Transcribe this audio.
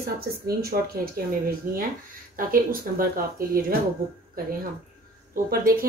हिसाब से स्क्रीनशॉट खींच के हमें भेजनी है ताकि उस नंबर का आपके लिए जो है वो बुक करें हम। तो ऊपर देखें।